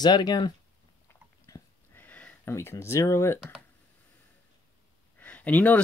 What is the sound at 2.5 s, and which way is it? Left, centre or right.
Speech, left.